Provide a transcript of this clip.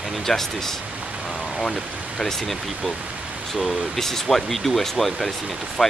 And injustice on the Palestinian people. So this is what we do as well in Palestine, to fight.